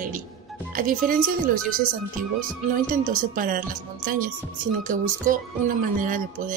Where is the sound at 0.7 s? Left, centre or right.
Right.